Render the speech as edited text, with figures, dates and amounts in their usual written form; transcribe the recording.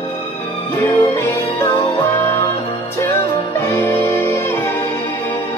You mean the world to me.